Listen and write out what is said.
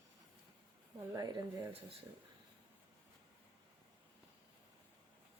మళ్ళీ ఐరన్ చేయాల్సి వస్తుంది.